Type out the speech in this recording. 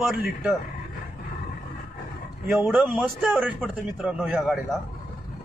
Per litre. एवढं मस्त average पडतं मित्रांनो ह्या गाडीला.